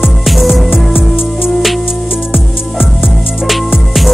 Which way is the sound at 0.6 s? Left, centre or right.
Centre.